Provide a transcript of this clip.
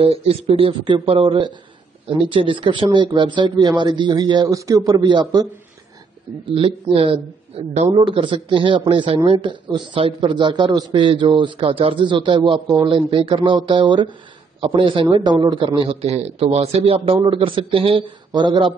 इस PDF के ऊपर और नीचे डिस्क्रिप्शन में एक वेबसाइट भी हमारी दी हुई है, उसके ऊपर भी आप डाउनलोड कर सकते हैं अपने असाइनमेंट। उस साइट पर जाकर उस पर जो उसका चार्जेस होता है वो आपको ऑनलाइन पे करना होता है और अपने असाइनमेंट डाउनलोड करने होते हैं, तो वहाँ से भी आप डाउनलोड कर सकते हैं। और अगर आप